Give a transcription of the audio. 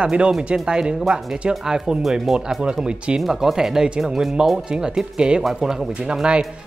Video mình trên tay đến các bạn cái chiếc iPhone 11, iPhone 2019 và có thể đây chính là nguyên mẫu, chính là thiết kế của iPhone 2019 năm nay.